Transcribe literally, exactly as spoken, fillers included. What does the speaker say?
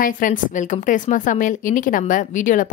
Hi friends, welcome to Esma சமையல். இன்றைக்கி நம்ம வீடியோவில்